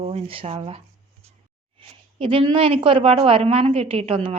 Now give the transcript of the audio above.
ഇൻഷാ അല്ലാ. ഇതിൽ നിന്നും എനിക്ക് ഒരുപാട് വരുമാനം കിട്ടിയിട്ടൊന്നുമല്ല.